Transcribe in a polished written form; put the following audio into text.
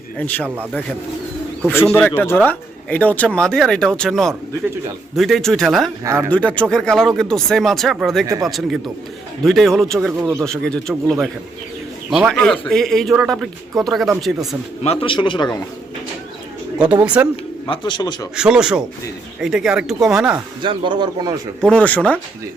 ইনশাল্লাহ। দেখেন খুব সুন্দর একটা জোড়া, এটা হচ্ছে মাদি আর এটা হচ্ছে নর। দুইটাই চুইঠাল। দুইটাই চুইঠাল, হ্যাঁ। আর দুইটা চোখের কালারও কিন্তু সেম আছে, আপনারা দেখতে পাচ্ছেন কিন্তু দুইটাই হলুদ চোখের কবুতর। দর্শক এই যে চোখগুলো দেখেন। মামা, এই জোড়াটা আপনি কত টাকা দাম চাইতেছেন? মাত্র 1600 টাকা মামা। কত বলছেন? মাত্র 1600। 1600। জি। এইটা কি আরেকটু কম হয় না? যান বরাবর 1500। 1500 না? জি।